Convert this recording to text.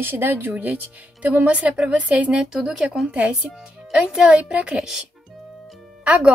Da Juliet. Então, vou mostrar pra vocês, né, tudo o que acontece antes dela ir pra creche. Agora,